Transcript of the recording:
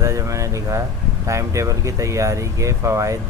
जो मैंने लिखा है, टाइम टेबल की तैयारी के फ़वाइद।